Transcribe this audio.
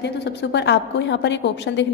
हैं तो सबसे ऊपर आपको यहाँ पर एक ऑप्शन देखने